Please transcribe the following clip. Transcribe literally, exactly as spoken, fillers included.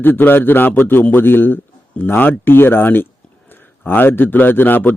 ஆயிரத்தி தொள்ளாயிரத்தி நாற்பத்தி ஒன்பதில் நாட்டிய ராணி. ஆயிரத்தி தொள்ளாயிரத்தி நாற்பத்தி.